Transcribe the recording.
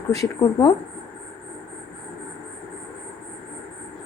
Crochet করব।